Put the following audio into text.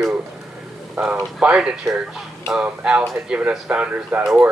Find a church, Al had given us founders.org.